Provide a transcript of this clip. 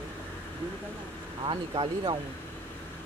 हाँ, निकाल ही रहा हूँ।